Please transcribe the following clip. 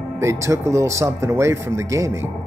They took a little something away from the gaming.